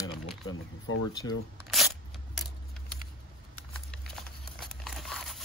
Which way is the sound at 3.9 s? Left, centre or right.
Centre.